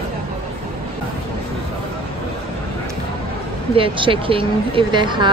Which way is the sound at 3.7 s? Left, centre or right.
Centre.